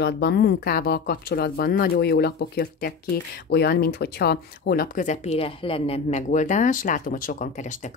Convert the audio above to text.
Munkával kapcsolatban nagyon jó lapok jöttek ki, olyan, minthogyha hónap közepére lenne megoldás. Látom, hogy sokan kerestek.